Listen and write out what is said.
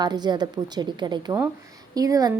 பாரிஜாத பூச்செடி கிடைக்கும். இது வந்து.